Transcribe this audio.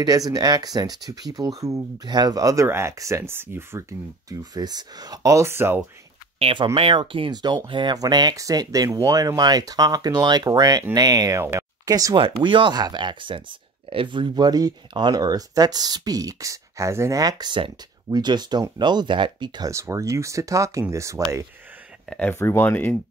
As an accent to people who have other accents, you freaking doofus. Also, if Americans don't have an accent, then what am I talking like right now? Guess what? We all have accents. Everybody on Earth that speaks has an accent. We just don't know that because we're used to talking this way. Everyone in